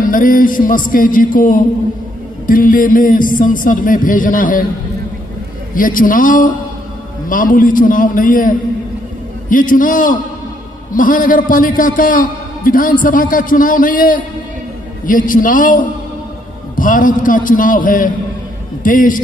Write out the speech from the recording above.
नरेश म्हस्के जी को दिल्ली में संसद में भेजना है। ये चुनाव मामूली चुनाव नहीं है। ये चुनाव महानगर पालिका का, विधानसभा का चुनाव नहीं है। ये चुनाव भारत का चुनाव है, देश।